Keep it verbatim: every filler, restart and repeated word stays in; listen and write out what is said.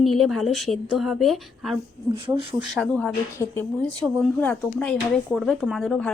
নিলে ভালো সেদ্ধ হবে আর ভীষণ সুস্বাদু হবে খেতে, বুঝেছো বন্ধুরা? তোমরা এভাবে করবে, তোমাদেরও ভালো।